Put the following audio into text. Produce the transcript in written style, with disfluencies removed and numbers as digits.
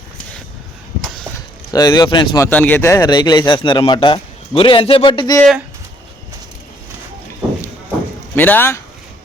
So ఇదిగో friends, మొత్తానికి అయితే రేకులు వేసేస్తున్నారు అన్నమాట. గురు ఎంతసేపు పట్టింది మీరా?